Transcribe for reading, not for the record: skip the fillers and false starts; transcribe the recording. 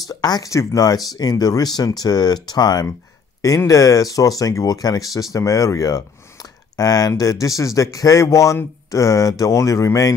Active nights in the recent time in the Svartsengi volcanic system area. And this is the K1, the only remaining.